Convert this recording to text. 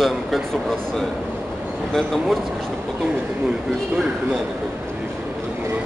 Ему кольцо бросает. Вот на этом мостике, чтобы потом вот, ну, эту историю финальную как бы, ну,